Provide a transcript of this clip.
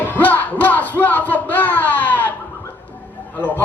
ราชราฟแมน ฮัลโหล